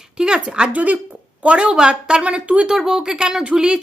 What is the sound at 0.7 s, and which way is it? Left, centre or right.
A woman's voice, right.